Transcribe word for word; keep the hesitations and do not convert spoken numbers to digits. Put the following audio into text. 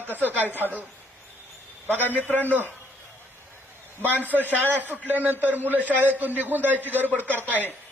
कसं काय झालं? बघा मित्रांनो, माणसं शाळा सुटल्यानंतर मुलं शाळेतून निघून जायची गडबड करताय.